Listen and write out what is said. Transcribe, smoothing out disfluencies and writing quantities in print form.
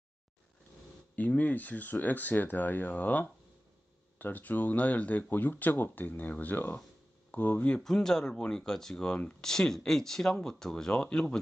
임의의 실수 x에 대하여 자, 쭉 나열되어 있고 6제곱 되어 있네요. 그죠? 그 위에 분자를 보니까 지금 7, A 7항부터, 그죠? 7번.